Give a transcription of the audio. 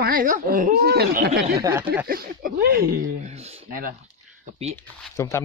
ให้ก็ ไหนล่ะกะปิ ส้มตำ